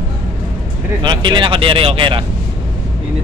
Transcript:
Parang feeling ako diri okay ra. Init.